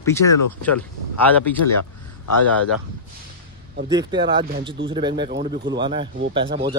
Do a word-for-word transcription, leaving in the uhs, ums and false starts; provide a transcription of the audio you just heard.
पीछे ले लो, चल आजा पीछे ले आ, आजा आजा। अब देखते हैं यार आज भैंस दूसरे बैंक में अकाउंट भी खुलवाना है, वो पैसा बहुत।